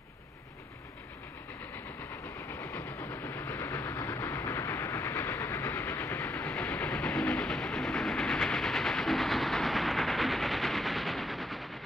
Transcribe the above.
(no speech)